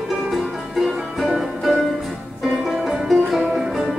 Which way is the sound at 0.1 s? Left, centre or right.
Centre.